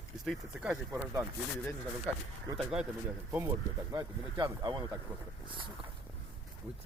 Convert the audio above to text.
І стоїть ТЦКшник по гражданці, или я не знаю, ВЛКшник, і отак, знаєте, мене по морді, отак, знаєте, мене тягнуть, а воно так просто, сука.